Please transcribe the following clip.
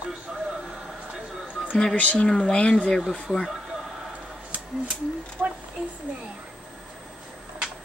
I've never seen them land there before. What is that?